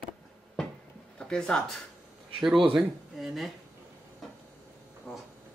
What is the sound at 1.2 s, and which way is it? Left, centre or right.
Speech, centre.